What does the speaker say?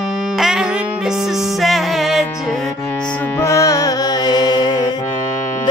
اہنس سہج سبھائے۔